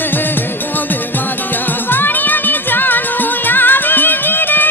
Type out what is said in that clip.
ગોબે Maria. વાણિયાની જાનું આવી.